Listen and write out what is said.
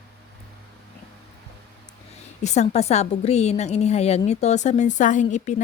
Isang pasabog rin ang inihayag nito sa mensaheng.